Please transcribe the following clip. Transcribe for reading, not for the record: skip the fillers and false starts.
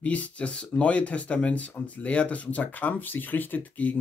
Wie es das Neue Testament uns lehrt, dass unser Kampf sich richtet gegen